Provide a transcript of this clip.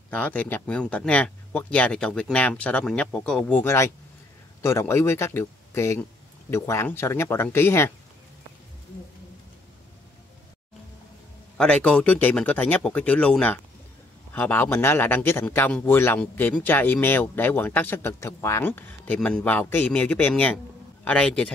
Đó thì em nhập Nguyễn Hồng Tĩnh nha. Quốc gia thì chọn Việt Nam, sau đó mình nhấp vào cái ô vuông ở đây. Tôi đồng ý với các điều kiện, điều khoản, sau đó nhấp vào đăng ký ha. Ở đây cô chú anh chị mình có thể nhấp vào cái chữ lưu nè. Họ bảo mình đó là đăng ký thành công, vui lòng kiểm tra email để hoàn tất xác thực tài khoản. Thì mình vào cái email giúp em nha. Ở đây chị.